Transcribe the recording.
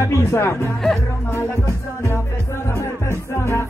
Pisa. Roma la persona, persona per persona.